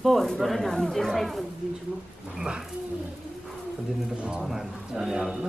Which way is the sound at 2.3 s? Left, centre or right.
Right.